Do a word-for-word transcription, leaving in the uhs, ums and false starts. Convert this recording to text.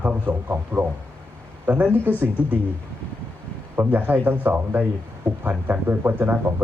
พระประสงค์ของพระองค์ ดังนั้นนี่คือสิ่งที่ดี ผมอยากให้ทั้งสองได้ผูกพันกันด้วยพระวจนะของ